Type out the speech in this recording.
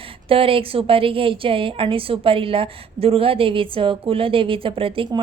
तर एक सुपारी घ्यायची आहे आणि सुपारीला दुर्गा देवीचं, कुलदेवीचं प्रतीक.